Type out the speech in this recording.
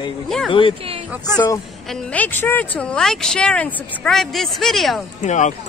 We can do it. Okay. Of course. So, and make sure to like, share and subscribe this video. No.